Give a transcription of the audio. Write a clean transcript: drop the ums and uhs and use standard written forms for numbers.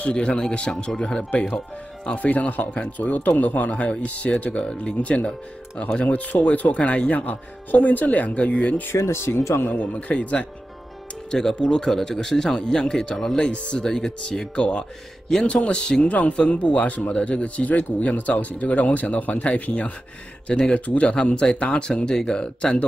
视觉上的一个享受，就是它的背后啊，非常的好看。左右动的话呢，还有一些这个零件的，好像会错位错开来一样啊。后面这两个圆圈的形状呢，我们可以在这个布鲁可的这个身上一样可以找到类似的一个结构啊。烟囱的形状分布啊什么的，这个脊椎骨一样的造型，这个让我想到环太平洋的那个主角他们在搭乘这个战斗。